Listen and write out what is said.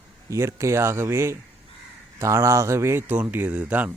இயற்கையாகவே தானாகவே தோன்றியதுதான்.